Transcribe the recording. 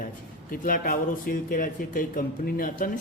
છે. કેટલા ટાવરો સીલ કર્યા છે, કઈ કંપનીના હતા અને